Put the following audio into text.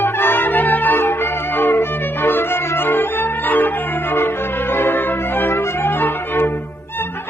(no speech)